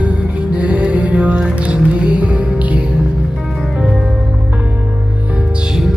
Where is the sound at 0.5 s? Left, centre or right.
Centre.